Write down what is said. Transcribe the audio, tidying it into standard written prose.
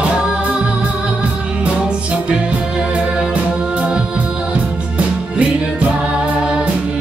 Und so gern wir.